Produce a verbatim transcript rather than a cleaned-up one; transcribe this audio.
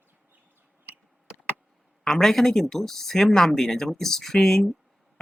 আমরা এখানে কিন্তু সেম নাম দিই না, যেমন স্ট্রিং।